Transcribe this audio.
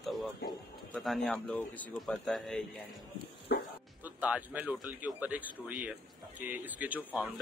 तो आपको पता नहीं आप लोगों को किसी को पता है या नहीं। तो ताजमहल होटल के ऊपर एक स्टोरी है कि इसके जो फाउंडर